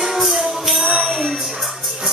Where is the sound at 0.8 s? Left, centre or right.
Right.